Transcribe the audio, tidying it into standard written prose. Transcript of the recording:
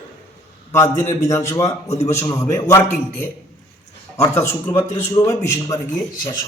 5 দিনের বিধানসভা অধিবেশন হবে, ওয়ার্কিং ডে, অর্থাৎ শুক্রবার থেকে শুরু হবে, বৃহস্পতিবার গিয়ে শেষ হবে।